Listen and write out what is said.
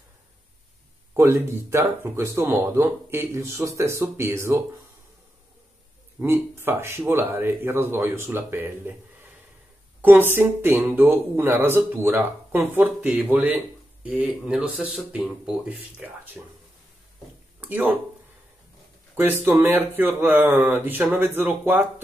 Con le dita in questo modo e il suo stesso peso mi fa scivolare il rasoio sulla pelle, consentendo una rasatura confortevole e nello stesso tempo efficace. Io questo Merkur 1904.